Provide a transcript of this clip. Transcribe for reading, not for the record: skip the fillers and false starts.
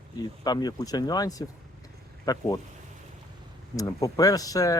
І там є куча нюансів. Так от, по-перше,